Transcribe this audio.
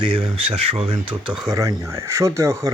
Дивимося, що він тут охороняє. Що ти охороняєш?